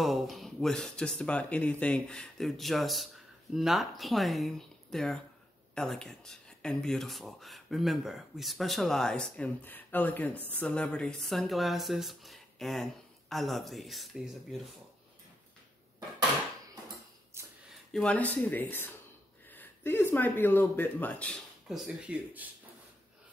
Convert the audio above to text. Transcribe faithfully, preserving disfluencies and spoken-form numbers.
With just about anything. They're just not plain, they're elegant and beautiful. Remember, we specialize in elegant celebrity sunglasses, and I love these. These are beautiful. You wanna see these? These might be a little bit much because they're huge.